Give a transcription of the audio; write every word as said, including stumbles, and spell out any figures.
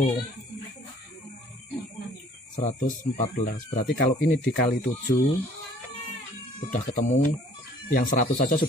seratus empat belas. Berarti kalau ini dikali tujuh udah ketemu yang seratus saja sudah.